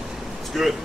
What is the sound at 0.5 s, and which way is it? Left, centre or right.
Speech, centre.